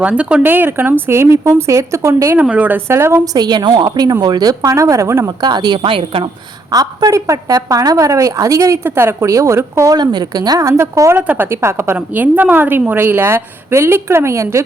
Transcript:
வந்து கொண்டே இருக்கணும், சேமிப்பும் சேர்த்து கொண்டே நம்மளோட செலவும் செய்யணும் அப்படின்னும் பொழுது பணவரவு நமக்கு அதிகமாக இருக்கணும். அப்படிப்பட்ட பணவரவை அதிகரித்து தரக்கூடிய ஒரு கோலம் இருக்குங்க. அந்த கோலத்தை பற்றி பார்க்க போகிறோம். எந்த மாதிரி முறையில் வெள்ளிக்கிழமை அன்று